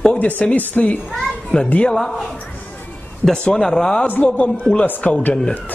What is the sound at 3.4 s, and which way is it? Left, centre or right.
Speech, centre.